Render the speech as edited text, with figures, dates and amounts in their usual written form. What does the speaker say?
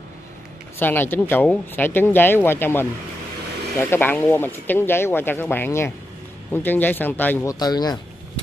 Xe này chính chủ sẽ chứng giấy qua cho mình. Rồi các bạn mua mình sẽ chứng giấy qua cho các bạn nha. Muốn chứng giấy sang tên vô tư nha.